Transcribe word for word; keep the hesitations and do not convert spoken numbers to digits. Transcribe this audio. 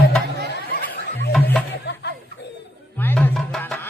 மயக்கடிச்சுக்கிறானா?